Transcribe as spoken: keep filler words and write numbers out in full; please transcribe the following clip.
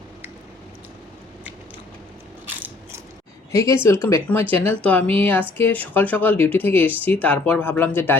Hey guys, welcome back to my channel. তো আমি আজকে সকাল সকাল ডিউটি থেকে এসেছি, তারপর ভাবলাম যে।